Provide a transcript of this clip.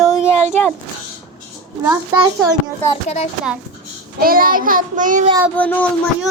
Geleceksin. Brawl Stars oynuyoruz arkadaşlar. Ve like atmayı ve abone olmayı.